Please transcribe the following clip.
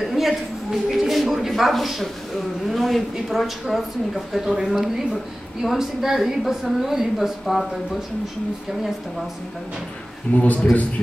Нет в Екатеринбурге бабушек, ну и прочих родственников, которые могли бы. И он всегда либо со мной, либо с папой. Больше он еще ни с кем не оставался никогда. Мы вас простим.